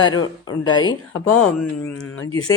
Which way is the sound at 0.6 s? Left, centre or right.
Centre.